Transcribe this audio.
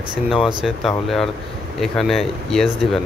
Vaccine নেওয়া আছে তাহলে আর এখানে ইয়েস দিবেন।